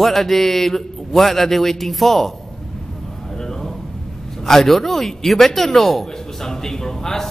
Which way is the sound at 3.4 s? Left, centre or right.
Centre.